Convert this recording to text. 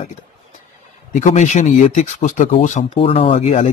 ನಿಕೋಮೇಷಿಯನ್ ethics ಪುಸ್ತಕವು ಸಂಪೂರ್ಣವಾಗಿ.